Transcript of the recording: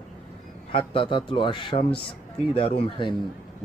حتى تطلع الشمس قيد رمح.